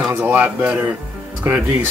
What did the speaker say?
Sounds a lot better. It's going to do